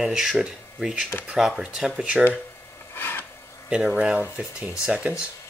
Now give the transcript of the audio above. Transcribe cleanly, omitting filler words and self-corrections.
And it should reach the proper temperature in around 15 seconds.